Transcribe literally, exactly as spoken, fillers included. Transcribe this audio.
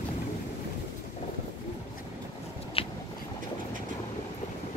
(no speech)